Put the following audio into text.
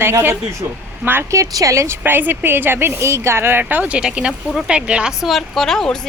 দেখেন, market challenge প্রাইসে পেয়ে যাবেন এই গারারাটাও, যেটা কিনা পুরোটা গ্লাস ওয়ার্ক করা।